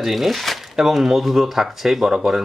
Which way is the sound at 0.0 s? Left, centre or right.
Centre.